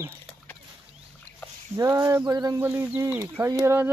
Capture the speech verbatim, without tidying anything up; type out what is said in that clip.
जय बजरंगबली जी। खाइए राजा।